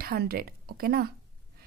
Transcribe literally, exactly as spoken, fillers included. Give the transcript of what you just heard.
Hundred, ಓಕೆನಾ?